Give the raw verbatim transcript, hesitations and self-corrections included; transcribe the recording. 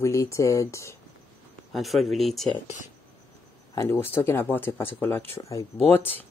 Related and fraud related, and he was talking about a particular tribe, but.